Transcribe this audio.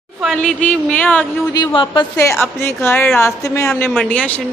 Finally जी मैं आ गई हूँ जी वापस से अपने घर। रास्ते में हमने मंडियाँ।